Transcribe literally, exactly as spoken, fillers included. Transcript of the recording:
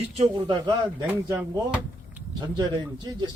이쪽으로다가 냉장고, 전자레인지, 이제.